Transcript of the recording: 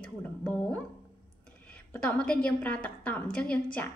ធូរដំបូងបន្ទាប់មកទៀតយើងប្រើទឹកតប់អញ្ចឹងយើងចាក់។